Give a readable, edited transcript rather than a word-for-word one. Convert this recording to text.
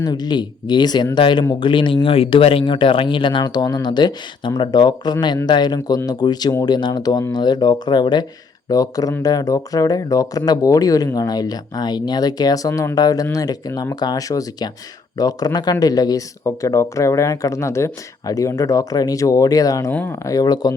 ഇല്ലേ ഗെയ്സ്? എന്തായാലും മുകളിൽ നിന്ന് ഇതുവരെ ഇങ്ങോട്ട് ഇറങ്ങിയില്ലെന്നാണ് തോന്നുന്നത്. നമ്മുടെ ഡോക്ടറിനെ എന്തായാലും കൊന്ന് കുഴിച്ചു മൂടിയെന്നാണ് തോന്നുന്നത്. ഡോക്ടർ എവിടെ? ഡോക്ടർ എവിടെ? ഡോക്ടറിന്റെ ബോഡി പോലും കാണാനില്ല. ഇനി അത് കേസൊന്നും ഉണ്ടാവില്ലെന്ന് നമുക്ക് ആശ്വസിക്കാം. ഡോക്ടറിനെ കണ്ടില്ല guys. Okay, doctor എവിടെയാണ് കിടന്നത്? അടികൊണ്ട് ഡോക്ടർ എണീച്ച് ഓടിയതാണോ? ഇവൾ.